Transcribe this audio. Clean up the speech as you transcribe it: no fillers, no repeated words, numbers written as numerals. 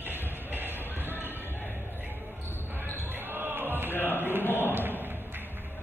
Stella, 2 points.